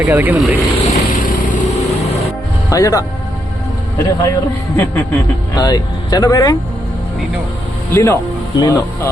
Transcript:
കിതയ്ക്കുന്നുണ്ട്. Hi ചേട്ടാ. Hi. Hi ചേട്ടാ, പേര്? ലിനോ. ലിനോ.